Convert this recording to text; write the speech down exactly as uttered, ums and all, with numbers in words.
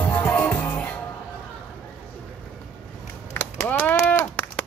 와!